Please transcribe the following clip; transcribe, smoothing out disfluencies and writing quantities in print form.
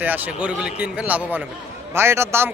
আসে গরুগুলি কিনবেন, লাভবান হবেন। ভাই, এটার দাম?